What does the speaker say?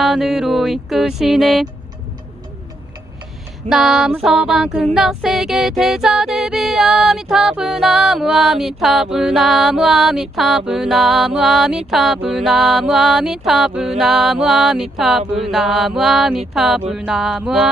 안으로 이끄시네. 나무 서방 극락세계 대자대비 아미타불 나무 아미타불 나무 아미타불 나무 아미타불 나무 아미타불 나무 아미타불 나무 아미타불 나무.